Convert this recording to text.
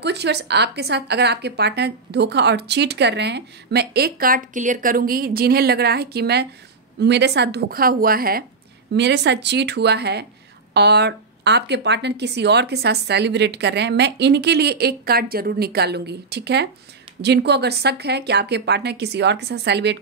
कुछ वर्ष आपके साथ अगर आपके पार्टनर धोखा और चीट कर रहे हैं, मैं एक कार्ड क्लियर करूंगी। जिन्हें लग रहा है कि मेरे साथ धोखा हुआ है, मेरे साथ चीट हुआ है और आपके पार्टनर किसी और के साथ सेलिब्रेट कर रहे हैं, मैं इनके लिए एक कार्ड जरूर निकालूंगी, ठीक है। जिनको अगर शक है कि आपके पार्टनर किसी और के साथ सेलिब्रेट।